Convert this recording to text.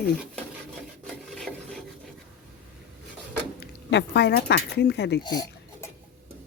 ดับไฟแล้วตักขึ้นค่ะเด็กๆ